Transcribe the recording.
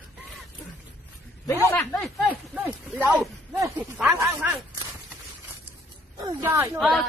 Đi luôn nè, đi, đi, đi. Đi đâu? Đi. Khoan, khoan, khoan. Trời ơi.